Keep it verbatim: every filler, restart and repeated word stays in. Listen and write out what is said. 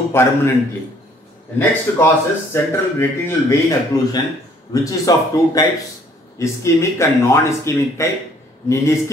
Permanently. The next cause is central retinal vein occlusion, which is of two types, ischemic and non-ischemic type. In ischemic